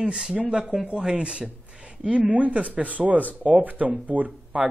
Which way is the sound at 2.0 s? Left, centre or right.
Right.